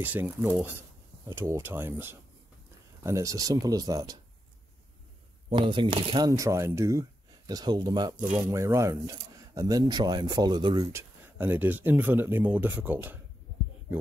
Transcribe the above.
Facing north at all times. And it's as simple as that. One of the things you can try and do is hold the map the wrong way round and then try and follow the route, and it is infinitely more difficult.